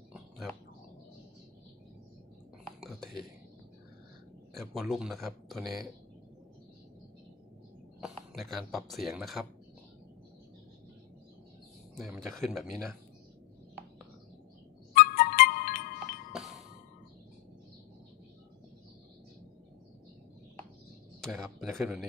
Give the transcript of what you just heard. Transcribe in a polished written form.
นะครับ ตัวที แอป Volume นะครับ ตัวนี้ ในการปรับเสียงนะครับ เนี่ยมันจะขึ้นแบบนี้นะ นะครับ มันจะขึ้นแบบนี้